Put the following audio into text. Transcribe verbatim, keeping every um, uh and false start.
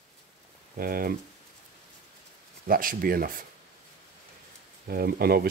Um, that should be enough. Um, and obviously.